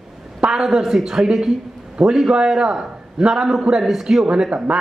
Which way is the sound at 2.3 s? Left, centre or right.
Centre.